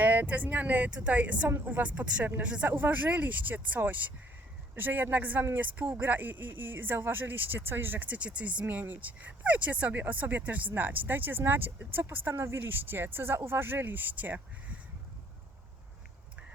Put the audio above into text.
Te zmiany tutaj są u Was potrzebne, że zauważyliście coś, że jednak z Wami nie współgra i zauważyliście coś, że chcecie coś zmienić. Dajcie sobie o sobie też znać. Dajcie znać, co postanowiliście, co zauważyliście.